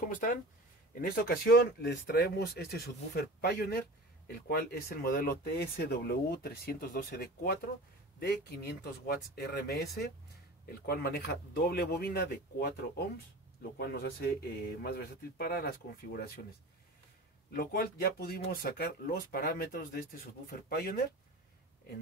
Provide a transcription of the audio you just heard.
¿Cómo están? En esta ocasión les traemos este subwoofer Pioneer, el cual es el modelo TSW312D4 de 500 watts RMS, el cual maneja doble bobina de 4 ohms, lo cual nos hace más versátil para las configuraciones. Lo cual ya pudimos sacar los parámetros de este subwoofer Pioneer.